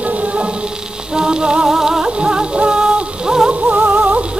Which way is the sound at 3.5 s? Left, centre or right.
Right.